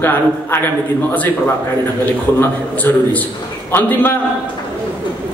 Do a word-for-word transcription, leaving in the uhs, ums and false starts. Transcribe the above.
आगामी दिनमा अझै प्रभावकारी ढङ्गले खोल्न जरुरी छ। अन्तिममा।